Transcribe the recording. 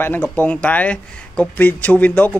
ហ្នឹងកំពុងតែ copy to Windows.